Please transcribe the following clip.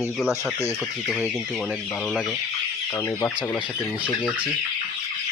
জিনিসগুলোর সাথে একত্রিত হয়ে কিন্তু অনেক ভালো লাগে, কারণ এই বাচ্চাগুলোর সাথে মিশে গিয়েছি।